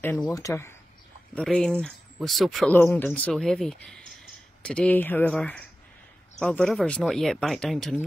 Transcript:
In water. The rain was so prolonged and so heavy. Today, however, while the river's not yet back down to